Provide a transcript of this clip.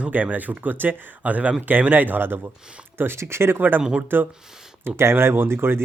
Camera shoot করছে, অতএব আমি ক্যামেরায় ধরা দেবো। তো ঠিক সেরকম একটা মুহূর্ত ক্যামেরায় বন্দি করে।